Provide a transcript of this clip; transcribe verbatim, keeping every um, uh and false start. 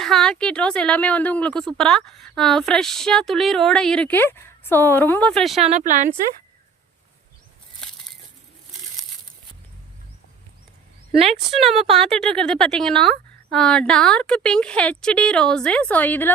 Orchid rose எல்லாமே வந்து உங்களுக்கு சூப்பராக ஃப்ரெஷ்ஷாக துளிரோடு இருக்குது. ஸோ ரொம்ப ஃப்ரெஷ்ஷான பிளான்ட்ஸு. நெக்ஸ்ட் நம்ம பார்த்துட்டு இருக்கிறது பார்த்தீங்கன்னா dark pink H D rose. So இதில்.